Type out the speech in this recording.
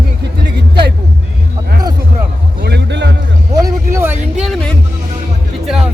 ഹിറ്റിൽ ഹിറ്റായി പോകും. അത്ര സൂപ്പറാണ്. ഹോളിവുഡിൽ, ഇന്ത്യയിൽ മെയിൻ പിക്ചറാണ്.